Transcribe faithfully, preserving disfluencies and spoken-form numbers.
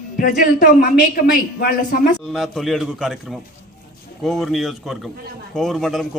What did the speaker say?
ప్రజలతో మమేకమై వాళ్ళ సమస్య తొలి అడుగు కార్యక్రమం కోవూరు నియోజకవర్గం, కోవూరు మండలం.